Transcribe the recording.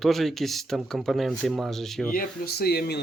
Теж якісь там компоненти мажеш його. Є плюси, є мінуси.